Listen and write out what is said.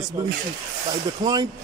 Tbilisi, but it declined.